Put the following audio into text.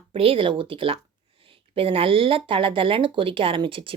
அப்படியே இதில் ஊற்றிக்கலாம். இப்போ இது நல்லா தள தளன்னு கொதிக்க ஆரம்பிச்சிச்சு.